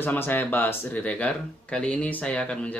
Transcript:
Bersama saya Bas Regar. Kali ini saya akan menjelaskan.